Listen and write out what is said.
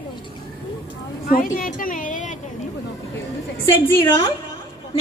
40. Set 0.